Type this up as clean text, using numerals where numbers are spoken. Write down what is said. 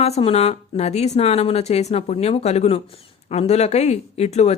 మాసమున నదీ స్నానమున చేసిన పుణ్యము కలుగును. అందులకై ఇట్లు.